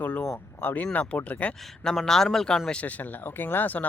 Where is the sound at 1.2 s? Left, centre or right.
Left.